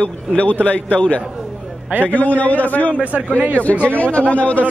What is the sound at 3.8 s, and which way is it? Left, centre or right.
Speech, left.